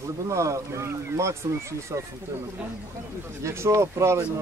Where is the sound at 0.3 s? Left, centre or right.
Right.